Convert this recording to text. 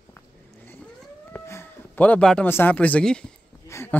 पर बाटोमा साँप रहेछ कि।